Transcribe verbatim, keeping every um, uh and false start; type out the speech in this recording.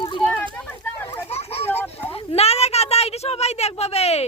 না রে গাদা, এটা সবাই দেখবাবে।